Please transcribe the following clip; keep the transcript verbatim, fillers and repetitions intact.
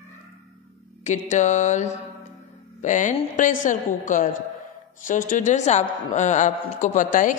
kettle and pressure cooker. So students, आप आपको पता है।